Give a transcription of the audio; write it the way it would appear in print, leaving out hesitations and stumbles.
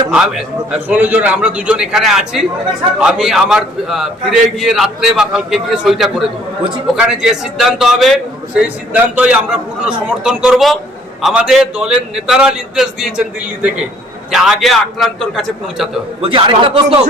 আমি 16 জন, আমরা দুজন এখানে আছি। আমি আমার ফিরে গিয়ে রাত্রে বা কালকে গিয়ে সইটা করে দেবো। ওখানে যে সিদ্ধান্ত হবে সেই সিদ্ধান্তই আমরা পূর্ণ সমর্থন করব। আমাদের দলের নেতারা নির্দেশ দিয়েছেন দিল্লি থেকে যে আগে আক্রান্তর কাছে পৌঁছাতে হবে। বলছি আরেকটা প্রশ্ন।